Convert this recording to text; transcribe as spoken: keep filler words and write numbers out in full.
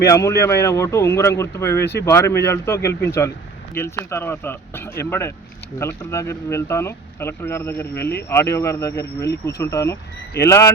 మీ అమూల్యమైన ఓటు ఉంగరం గుర్తుపై వేసి భారీ మెజార్టీతో గెలిపించాలి. గెలిచిన తర్వాత ఎంబడే కలెక్టర్ దగ్గరికి వెళ్తాను. కలెక్టర్ గారి దగ్గరికి వెళ్ళి, ఆర్డీఓ గారి దగ్గరికి వెళ్ళి కూర్చుంటాను. ఎలా.